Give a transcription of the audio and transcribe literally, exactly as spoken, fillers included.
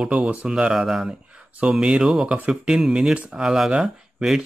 Photo వస్తుందా రాదా అని. సో మీరు ఒక ఫిఫ్టీన్ మినిట్స్ అలాగా వెయిట్.